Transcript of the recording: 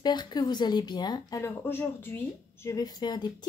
J'espère que vous allez bien. Alors aujourd'hui, je vais faire des petits